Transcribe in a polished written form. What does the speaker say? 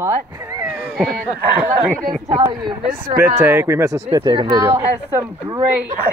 Butt. And let me just tell you, Mr. Spit take. We missed a spit take in the video. Howe has some great.